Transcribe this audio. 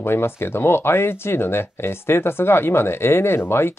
思いますけれども、IHE のね、ステータスが今ね、ANA のマイ